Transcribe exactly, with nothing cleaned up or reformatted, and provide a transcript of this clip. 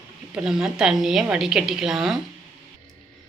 இப்போ நம்ம தண்ணியை வடிகட்டிக்கலாம்.